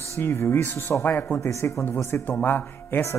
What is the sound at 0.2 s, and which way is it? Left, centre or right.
Speech, left.